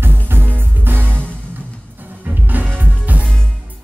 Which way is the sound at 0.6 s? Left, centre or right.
Right.